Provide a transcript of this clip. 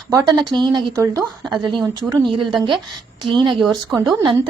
ಬಾಟಲ್ನ ಕ್ಲೀನಾಗಿ ತೊಳೆದು ಅದರಲ್ಲಿ ಒಂಚೂರು ನೀರಿಲ್ದಂಗೆ ಕ್ಲೀನಾಗಿ ಒರೆಸ್ಕೊಂಡು ನಂತರ.